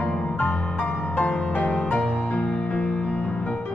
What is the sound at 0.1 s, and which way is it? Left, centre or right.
Music, centre.